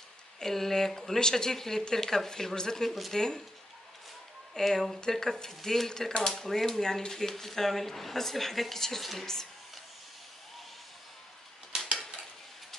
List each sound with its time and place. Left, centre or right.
0.4 s speech: centre
4.6 s speech: centre